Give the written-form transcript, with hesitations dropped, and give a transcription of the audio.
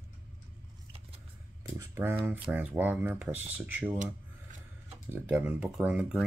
Bruce Brown, Franz Wagner, Precious Achiuwa. There's a Devin Booker on the green.